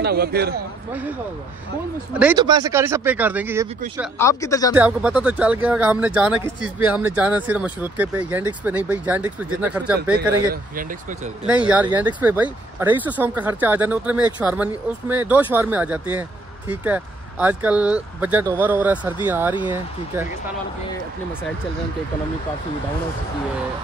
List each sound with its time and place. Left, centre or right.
0.0 s a man's voice: right
2.1 s speech: centre
4.2 s speech: centre
4.7 s speech: centre
10.5 s speech: right
11.4 s speech: centre